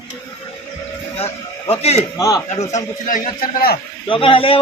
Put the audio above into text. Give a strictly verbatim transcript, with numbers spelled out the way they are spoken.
વકી. હા. આ ડોસાને પૂછી લે, અહીંયા જ છે ને પેલા. ચોકન હલે.